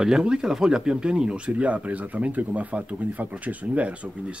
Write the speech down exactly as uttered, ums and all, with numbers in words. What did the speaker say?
Dopodiché la foglia pian pianino si riapre esattamente come ha fatto, quindi fa il processo inverso, quindi.